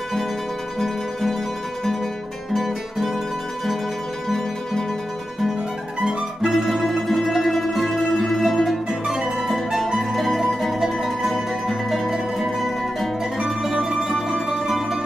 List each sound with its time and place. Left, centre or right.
2.5 s music: centre
5.9 s music: centre
6.5 s music: centre
9.0 s music: centre
10.1 s music: centre
13.4 s mandolin: centre